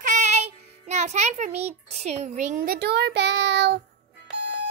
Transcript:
Okay, now time for me to ring the doorbell.